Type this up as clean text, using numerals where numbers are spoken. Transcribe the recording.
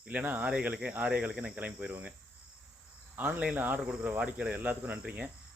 இல்லைன்னா 6:15க்கு நான் கிளம்பி போயிடுவேங்க. ஆன்லைனில் ஆர்டர் கொடுக்குற வாடிக்கையாளர் எல்லாத்துக்கும் நன்றிங்க.